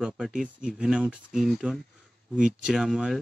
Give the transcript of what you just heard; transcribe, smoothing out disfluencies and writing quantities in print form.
properties, even out skin tone, wheat germ oil.